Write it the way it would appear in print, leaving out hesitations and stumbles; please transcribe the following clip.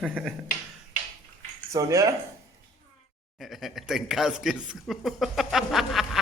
Co nie? Ten kask jest.